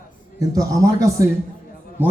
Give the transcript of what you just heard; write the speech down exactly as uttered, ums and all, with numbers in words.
কিন্তু আমার কাছে।